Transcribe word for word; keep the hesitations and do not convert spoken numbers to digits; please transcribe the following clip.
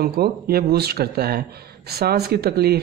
को ये बूस्ट करता है। सांस की तकलीफ़।